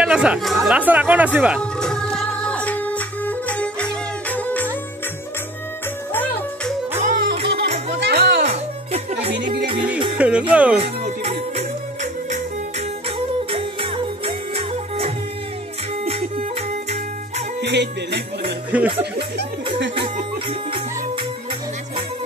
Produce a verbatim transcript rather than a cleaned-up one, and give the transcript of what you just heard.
নাচা, লাষ্টত আকৌ নাচিবা। বেলেগ।